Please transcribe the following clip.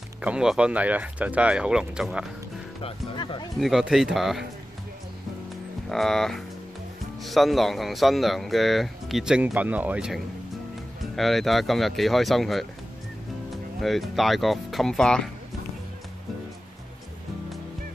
咁個婚禮呢，就真係好隆重啦。呢個 Tata 啊，新郎同新娘嘅結晶品啊，愛情。係啊，你睇下今日幾開心佢，去帶個襟花。